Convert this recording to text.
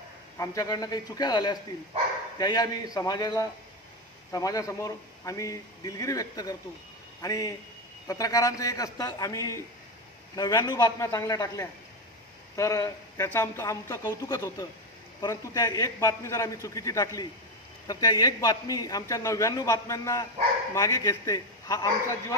आमच्याकडनं काही चुक्या झाल्या असतील त्याही आम्ही समाजासमोर आम्ही दिलगिरी व्यक्त करतो. आणि पत्रकारांचं एक असतं, आम्ही 99 बातम्या चांगल्या टाकल्या तर त्याचं आमचं कौतुकच होतं, परंतु त्या एक बातमी जर आम्ही चुकीची टाकली तर त्या एक बातमी आमच्या 99 बातम्यांना मागे खेचते. हा आमचा जीवा.